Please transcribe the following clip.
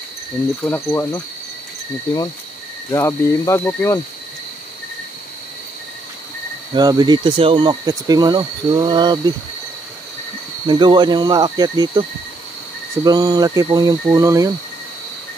Hindi po nakuha, no, ni Pimon. Grabe, yung bag mo, Pimon. Grabe dito siya umakyat si Pimon, oh. Grabe. Nagawa niyang maakyat dito. Sobrang laki pong yung puno na yun.